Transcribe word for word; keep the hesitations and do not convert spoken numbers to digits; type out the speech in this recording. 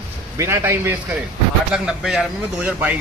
बिना time waste करे आठ लाख नब्बे हजार में दो हजार बाईस।